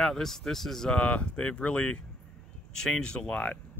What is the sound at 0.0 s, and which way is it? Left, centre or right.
Speech, centre.